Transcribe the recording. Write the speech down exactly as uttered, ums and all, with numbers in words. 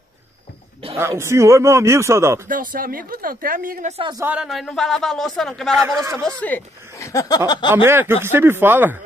Ah, o senhor, meu amigo, seu Adalto. Não, seu amigo não, tem amigo nessas horas não. Ele não vai lavar louça não, quem vai lavar louça é você. A, América, o que você me fala?